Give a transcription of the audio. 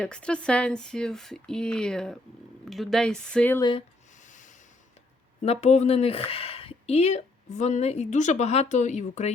Екстрасенсів, і людей сили наповнених, і вони і дуже багато і в Україні.